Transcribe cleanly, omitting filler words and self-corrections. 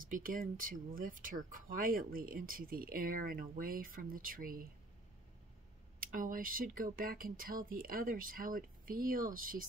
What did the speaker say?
Began to lift her quietly into the air and away from the tree. "Oh, I should go back and tell the others how it feels," she